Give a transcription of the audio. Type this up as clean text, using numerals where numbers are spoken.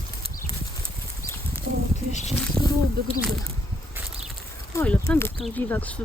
O, tu jeszcze jest gruby, gruby. O, ile pędów ten Vivax.